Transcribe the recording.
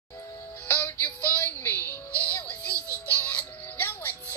How'd you find me? It was easy, Dad. No one